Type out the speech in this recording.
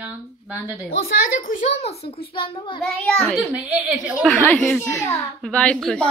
Bende de yok. O sadece kuş olmasın. Kuş bende var. Ben ya. Hayır. Dur mu? Efe o baykuş. Baykuş.